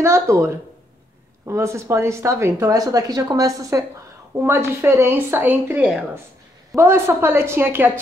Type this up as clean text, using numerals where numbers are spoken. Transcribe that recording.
Iluminador, como vocês podem estar vendo. Então essa daqui já começa a ser uma diferença entre elas. Bom, essa paletinha aqui, a